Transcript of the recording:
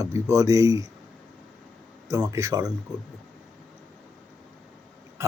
বিপদেই তোমাকে স্মরণ করব।